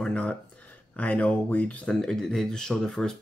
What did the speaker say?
Or not. I know they just showed the first.